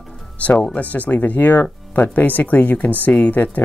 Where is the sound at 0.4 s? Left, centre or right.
Left.